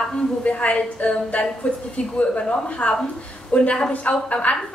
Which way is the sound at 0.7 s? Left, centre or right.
Left.